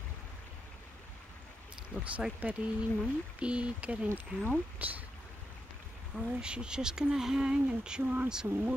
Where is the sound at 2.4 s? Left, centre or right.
Centre.